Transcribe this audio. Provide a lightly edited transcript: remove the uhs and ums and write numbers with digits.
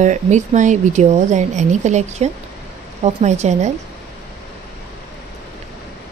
Miss my videos and any collection of my channel.